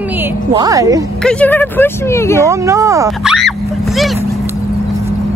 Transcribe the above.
Me. Why? Because you're gonna push me again. No, I'm not.